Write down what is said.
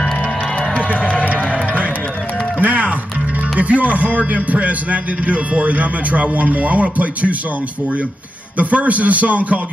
Thank you. Now, if you are hard to impress and that didn't do it for you, then I'm going to try one more. I want to play two songs for you. The first is a song called